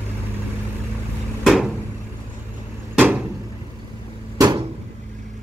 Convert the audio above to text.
(no speech)